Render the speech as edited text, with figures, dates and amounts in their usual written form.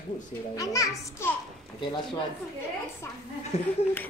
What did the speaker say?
Good seh. I'm not scared. Okay, last one. Myself.